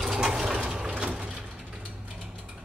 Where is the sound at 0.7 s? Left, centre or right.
Centre.